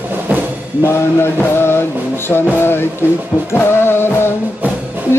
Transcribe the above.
Mana allin sanayki pukaran.